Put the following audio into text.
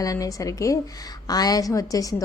అనేసరికి ఆయాసం వచ్చేసింది.